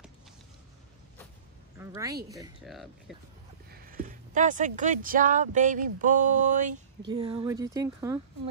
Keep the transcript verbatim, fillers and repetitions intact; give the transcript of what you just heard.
All right. Good job, kid. That's a good job, baby boy. Yeah, what do you think, huh?